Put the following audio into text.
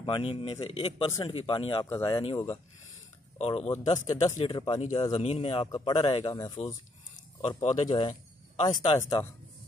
पानी में से 1% भी पानी आपका ज़ाया नहीं होगा और वो 10 के 10 लीटर पानी जो है ज़मीन में आपका पड़ा रहेगा महफूज, और पौधे जो है आहिस्ता आहिस्ता।